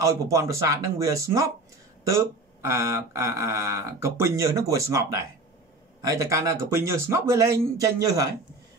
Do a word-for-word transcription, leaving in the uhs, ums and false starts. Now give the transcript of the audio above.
ឲ្យប្រព័ន្ធប្រសាទហ្នឹងវាស្ងប់ ទៅអាអាអាកពេញញើសហ្នឹងក៏វាស្ងប់ដែរ ហើយតែកាលណាកពេញញើសស្ងប់ វាលែងចេញញើសហើយ។